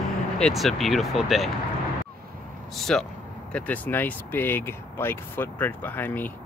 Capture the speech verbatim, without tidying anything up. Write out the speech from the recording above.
It's a beautiful day. So, got this nice big bike footbridge behind me.